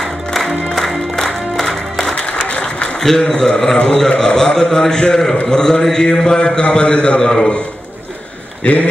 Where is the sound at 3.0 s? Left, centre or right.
Centre.